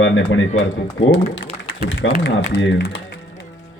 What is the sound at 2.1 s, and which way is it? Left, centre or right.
Speech, left.